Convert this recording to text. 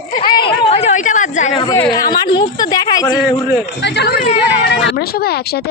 এই, ওই যে ওইটা বাদ যায়, আমার মুখ তো দেখাইছি। আমরা সবাই একসাথে।